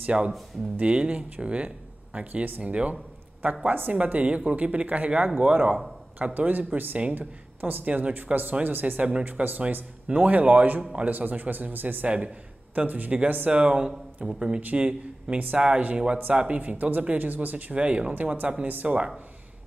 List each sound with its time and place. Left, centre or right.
0.0 s speech: right
3.6 s speech: right
3.9 s speech: right
7.8 s speech: right
10.8 s a man's voice: centre
11.1 s speech: right; by 14.6 s centre
14.6 s speech: right
15.3 s speech: right